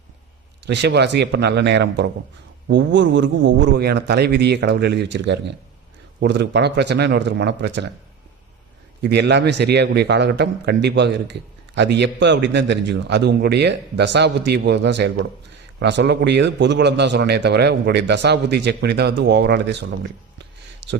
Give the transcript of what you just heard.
ரிஷபராசிக்கு எப்போ நல்ல நேரம் பிறக்கும்? ஒவ்வொருவருக்கும் ஒவ்வொரு வகையான தலைவிதியை கடவுள் எழுதி வச்சுருக்காருங்க. ஒருத்தருக்கு பணப்பிரச்சனை, இன்னொருத்தருக்கு மனப்பிரச்சனை. இது எல்லாமே சரியாகக்கூடிய காலகட்டம் கண்டிப்பாக இருக்குது. அது எப்போ அப்படின்னு தான் தெரிஞ்சுக்கணும். அது உங்களுடைய தசாபுத்தியை பொறுத்து தான் செயல்படும். நான் சொல்லக்கூடியது பொது பலன் தான் சொன்னேனே தவிர உங்களுடைய தசாபுத்தியை செக் பண்ணி தான் வந்து ஓவரால் இதே சொல்ல முடியும். ஸோ.